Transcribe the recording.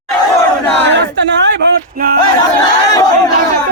রাস্তা নাই, ভোট নাই।